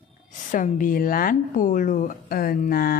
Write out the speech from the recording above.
96.